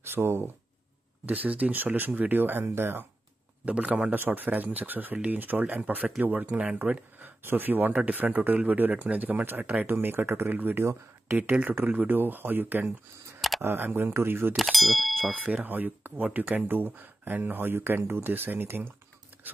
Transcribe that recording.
So this is the installation video, and the Double Commander software has been successfully installed and perfectly working on Android. So if you want a different tutorial video, let me know in the comments. I try to make a tutorial video, detailed tutorial video, how you can I'm going to review this software, what you can do and how you can do this anything.